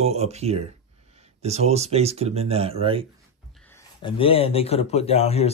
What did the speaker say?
Up here. This whole space could have been that, right? And then they could have put down here.